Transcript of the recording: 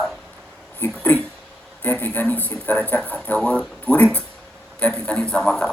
हेक्टरी त्या ठिकाणी शेतकऱ्याच्या खात्यावर त्वरित त्या ठिकाणी जमा करा.